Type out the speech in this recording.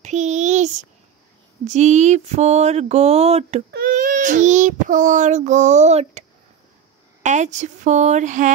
Fish. G for goat. G for goat. H for